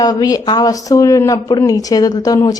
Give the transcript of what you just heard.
అవి ఆ వస్తువులు ఉన్నప్పుడు నీ చేతులతో నువ్వు.